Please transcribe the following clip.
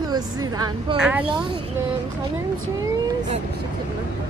دزدیدن. الان می‌خوایم بریم چیز؟